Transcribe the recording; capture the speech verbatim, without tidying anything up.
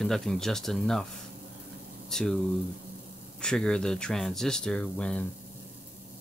Conducting just enough to trigger the transistor when.